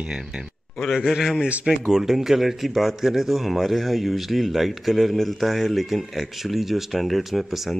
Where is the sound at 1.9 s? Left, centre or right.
Centre.